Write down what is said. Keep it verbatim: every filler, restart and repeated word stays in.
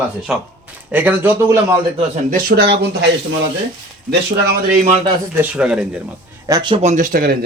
আছে সব। এখানে যতগুলো মাল দেখতে পাচ্ছেন, দেড়শো টাকা পর্যন্ত হাইয়েস্ট মাল আছে। দেড়শো টাকা আমাদের এই মালটা আছে, দেড়শো টাকা রেঞ্জের মাল, একশো পঞ্চাশ টাকা রেঞ্জের।